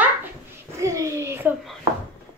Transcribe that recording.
It's gonna be a model.